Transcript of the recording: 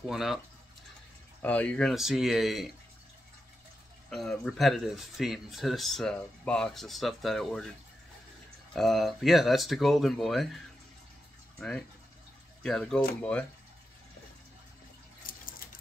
One up. You're going to see a repetitive theme to this box of stuff that I ordered. Yeah, that's the Goldenboy, right? Yeah, the Golden Boy.